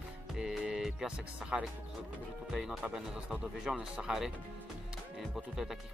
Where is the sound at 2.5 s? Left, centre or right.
Centre.